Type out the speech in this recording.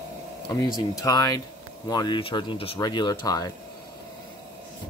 I'm using Tide laundry detergent, just regular Tide.